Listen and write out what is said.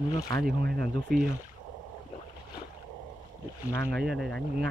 Mới có cá gì không hay là rô phi thôi. Mang ấy ra đây đánh ngại.